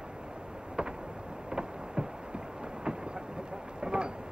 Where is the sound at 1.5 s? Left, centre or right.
Right.